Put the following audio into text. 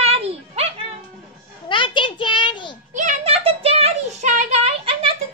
Daddy. Not the daddy. Yeah, not the daddy, Shy Guy. I'm not the